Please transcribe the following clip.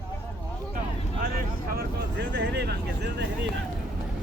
আরে খাবার। জেল হেরেই ভাঙ্গে, জেল হেরেই ভাঙ্গে।